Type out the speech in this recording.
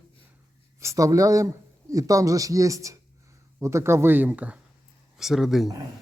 Вставляємо, і там же ж є отака виїмка всередині.